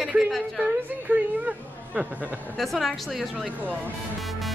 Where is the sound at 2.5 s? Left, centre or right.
Centre.